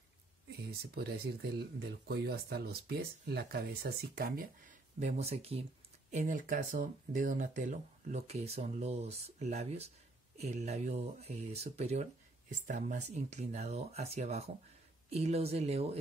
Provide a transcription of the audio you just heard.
Se podría decir del cuello hasta los pies. La cabeza sí cambia. Vemos aquí en el caso de Donatello lo que son los labios. El labio superior está más inclinado hacia abajo y los de Leo.